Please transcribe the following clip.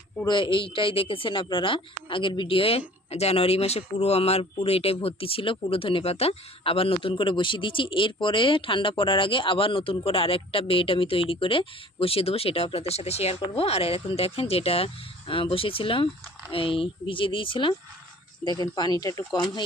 পুরো এইটাই দেখেছেন আপনারা আগের ভিডিওয়ে, জানুয়ারি মাসে পুরো আমার পুরো এটাই ভর্তি ছিল, পুরো ধনেপাতা। আবার নতুন করে বসিয়ে দিয়েছি। এরপরে ঠান্ডা পড়ার আগে আবার নতুন করে আরেকটা বেড আমি তৈরি করে বসিয়ে দেবো, সেটা আপনাদের সাথে শেয়ার করব। আর এরকম দেখেন যেটা বসেছিলাম, এই ভিজিয়ে দিয়েছিলাম, দেখেন পানিটা একটু কম হয়ে।